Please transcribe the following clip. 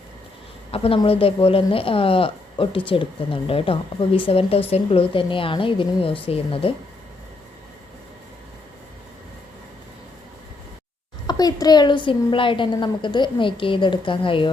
അപ്പോൾ നമ്മൾ ഇതേപോലെ ഒന്ന് ഒട്ടിച്ചെടുക്കുന്നുണ്ട് കേട്ടോ. അപ്പോൾ B7000 glue തന്നെയാണ് ഇതിനും യൂസ് ചെയ്യുന്നത്. അപ്പോൾ ഇത്രയേ ഉള്ളൂ. സിമ്പിളായിട്ട് തന്നെ നമുക്കിത് മേക്ക് ചെയ്തെടുക്കാൻ കഴിയും.